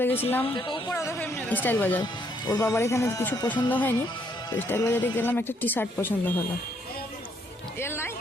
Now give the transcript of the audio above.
গেছিলাম স্টাইল বাজার। ওর বাবার এখানে কিছু পছন্দ হয়নি, তো স্টাইল বাজারে গেলাম, একটা টি শার্ট পছন্দ হলো। এল নাই।